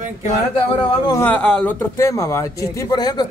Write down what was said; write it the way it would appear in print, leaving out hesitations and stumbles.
Imagínate, ahora vamos al otro tema, va. Chistín, por ejemplo,